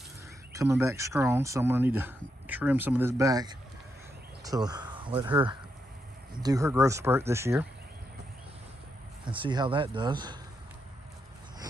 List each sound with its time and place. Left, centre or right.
0.5 s speech: centre
9.2 s speech: centre